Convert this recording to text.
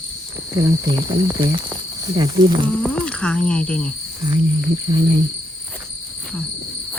กำลังแตกกำลังแตก ดาดดิน ขาใหญ่เลยนี่ ขาใหญ่เฮ็ดขาใหญ่